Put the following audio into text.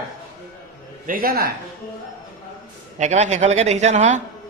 দেখিছা নাই? একেবাৰে শেষলৈকে দেখিছা নহয়?